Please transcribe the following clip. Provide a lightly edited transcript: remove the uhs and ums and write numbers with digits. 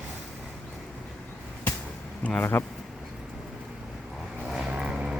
มาแล้วครับ